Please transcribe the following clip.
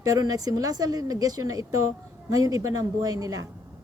Pero nagsimula sa negosyo na ito, ngayon iba na ang buhay nila.